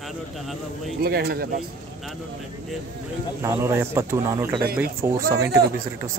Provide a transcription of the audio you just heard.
460, 470, 470 rupees rate.